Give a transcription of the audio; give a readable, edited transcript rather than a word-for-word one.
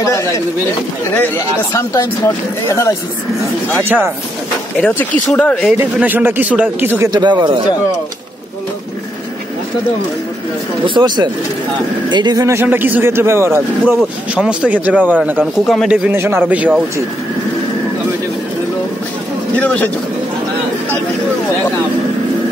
এটা sometimes not analysis. আচ্ছা, এটা হচ্ছে কিছুটা, এই ডেফিনেশনটা কিছুটা কিছু ক্ষেত্রে ব্যবহার হয়, বুঝতে পারছেন? এই ডেফিনেশনটা কিছু ক্ষেত্রে ব্যবহার হয়, পুরো সমস্ত ক্ষেত্রে ব্যবহার হয় না, কারণ কুকামের ডেফিনেশন আরো বেশি হওয়া উচিত। নীরবে সহ্য।